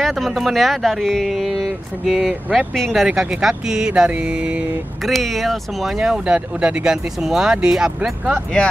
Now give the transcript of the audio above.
Ya teman-teman ya, dari segi wrapping, dari kaki-kaki, dari grill, semuanya udah diganti semua, di upgrade ke